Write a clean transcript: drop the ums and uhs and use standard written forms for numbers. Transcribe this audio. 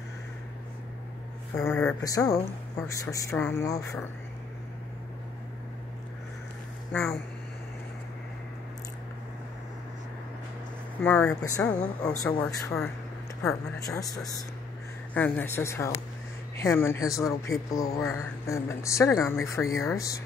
Mario Pacella works for Strom Law Firm. Now, Mario Pacella also works for Department of Justice. And this is how him and his little people have been sitting on me for years.